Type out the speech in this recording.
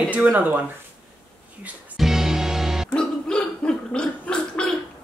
Do another one. Useless.